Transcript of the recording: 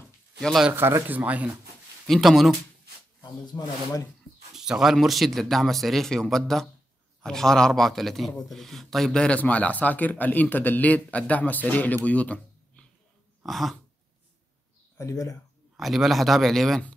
يلا ركز معي هنا. انت منو؟ محمد عثمان آدم علي. شغال مرشد للدعم السريع في أمبدة الحارة 34. 34. طيب داير أسماء العساكر اللي انت دليت الدعم السريع لبيوتهم. اها. علي بلح. علي بلح تابع لوين؟